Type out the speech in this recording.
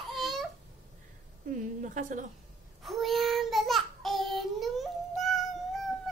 ꯃꯈꯥ ꯁꯛꯂꯛꯑꯣ꯫ ꯍꯨꯔꯥꯟꯕ ꯂꯥꯛꯑꯦ ꯅꯨꯃꯤꯗꯥꯡ꯫